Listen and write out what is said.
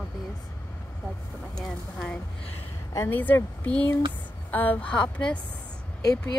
These, so I can put my hand behind. And these are beans of Hopniss,